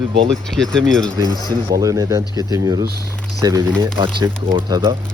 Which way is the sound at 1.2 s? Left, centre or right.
Centre.